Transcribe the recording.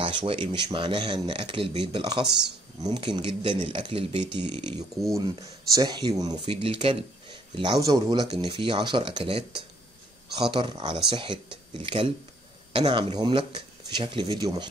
العشوائي مش معناها ان اكل البيت بالأخص، ممكن جدا الأكل البيتي يكون صحي ومفيد للكلب. اللي عاوز أقوله لك ان في 10 أكلات خطر على صحة الكلب، أنا عاملهم لك في شكل فيديو محترم.